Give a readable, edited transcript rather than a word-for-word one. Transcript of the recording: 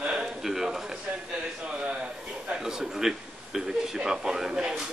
De Rachel. C'est ça que je voulais rectifier par rapport à la dernière.